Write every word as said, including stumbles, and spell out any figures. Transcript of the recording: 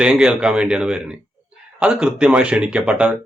കേൾക്കാൻ വേണ്ടിയാണ് വരുന്നത്. അത് കൃത്യമായി ക്ഷണിക്കപ്പെട്ട.